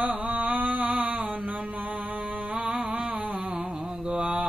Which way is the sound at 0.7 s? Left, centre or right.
Right.